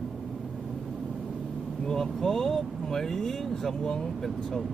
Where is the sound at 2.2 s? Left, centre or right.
Centre.